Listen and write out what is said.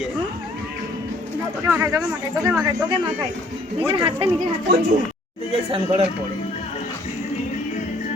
না, তোকে মাখাই, তোকে মাখাই, তোকে মাখাই, তোকে মাখাই। নিজের হাতটা, নিজের হাতটা। যাই স্নান করার পরে।